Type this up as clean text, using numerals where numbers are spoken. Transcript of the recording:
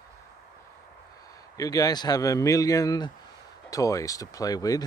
You guys have a million toys to play with.